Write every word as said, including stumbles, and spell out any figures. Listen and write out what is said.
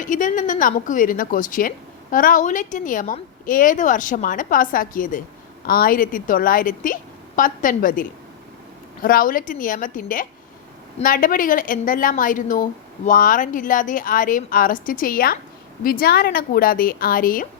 ഇതിൽ നിന്ന് നമുക്ക് വരുന്ന ക്വസ്റ്റ്യൻ, റൗലറ്റ് നിയമം ഏത് വർഷമാണ് പാസാക്കിയത്? ആയിരത്തി തൊള്ളായിരത്തി പത്തൊൻപതിൽ. റൗലറ്റ് നിയമത്തിന്റെ നടപടികൾ എന്തെല്ലാമായിരുന്നു? വാറന്റ് ഇല്ലാതെ ആരെയും അറസ്റ്റ് ചെയ്യാം, വിചാരണ കൂടാതെ ആരെയും.